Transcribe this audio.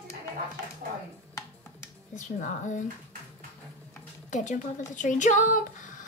This one that one. Get jump off of the tree. Jump!